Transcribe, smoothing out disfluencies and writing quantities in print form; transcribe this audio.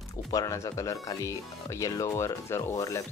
उपरणाचा colour खाली येल्लोवर जर overlap.